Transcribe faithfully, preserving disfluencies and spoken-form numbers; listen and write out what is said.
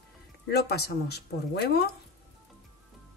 Lo pasamos por huevo.